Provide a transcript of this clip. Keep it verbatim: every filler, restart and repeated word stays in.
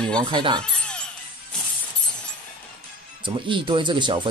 女王开大，怎么一堆这个小分？